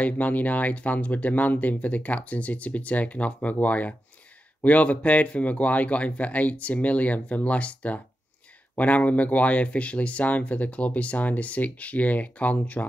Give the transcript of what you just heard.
Man United fans were demanding for the captaincy to be taken off Maguire. We overpaid for Maguire, got him for 80 million from Leicester. When Harry Maguire officially signed for the club, he signed a 6-year contract.